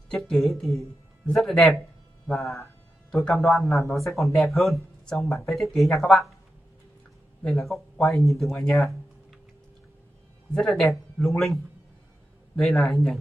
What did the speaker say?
Thiết kế thì rất là đẹp và tôi cam đoan là nó sẽ còn đẹp hơn trong bản vẽ thiết kế nhà các bạn. Đây là góc quay nhìn từ ngoài nhà, rất là đẹp, lung linh. Đây là hình ảnh.